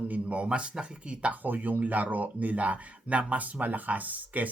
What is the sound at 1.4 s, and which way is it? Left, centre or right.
Speech, right.